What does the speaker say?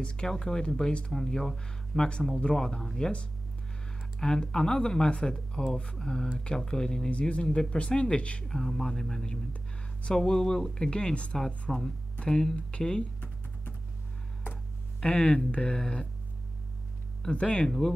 Is calculated based on your maximal drawdown, yes? And another method of calculating is using the percentage money management. So we will again start from 10K, and then we